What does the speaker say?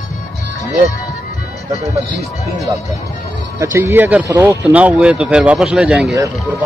ये तकरीबन 3 लाख का। अच्छा, ये अगर फरोख्त ना हुए तो फिर वापस ले जाएंगे?